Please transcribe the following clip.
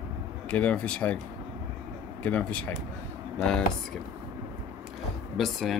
كده مفيش حاجة، كده مفيش حاجة، بس كده بس يعني.